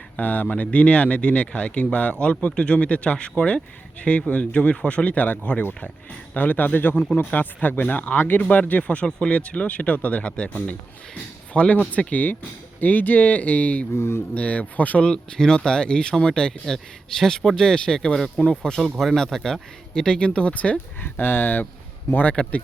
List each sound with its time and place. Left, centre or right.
0.2 s speech: left
9.0 s speech: centre
9.3 s speech: left
10.2 s speech: left
11.9 s speech: left
13.9 s speech: left
14.3 s speech: left
15.0 s speech: centre
18.9 s speech: centre; by 20.5 s left
20.5 s speech: left
21.0 s speech: left
22.1 s speech: left